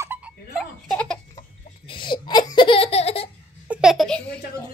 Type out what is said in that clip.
Que no.